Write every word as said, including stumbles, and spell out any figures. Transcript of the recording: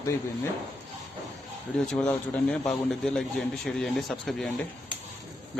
అయిపోయింది. వీడియో చివరి దాకా చూడండి, బాగుండిద్ది. లైక్ చేయండి, షేర్ చేయండి, సబ్స్క్రైబ్ చేయండి.